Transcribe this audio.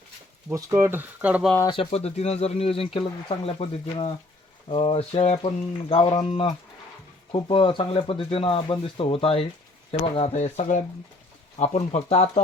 भुसकट कडबा अशा पद्धतीनं जर नियोजन केलं तर चांगल्या पद्धतीनं शेळ्या पण गावरान खूप चांगल्या पद्धतीनं बंदिस्त होत आहे. हे बघा, आता हे सगळ्या आपण फक्त आता.